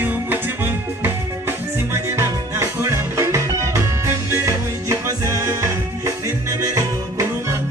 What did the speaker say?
Omutima simanyi nawe nakola emmere bwegikoza nenemerera okuluma.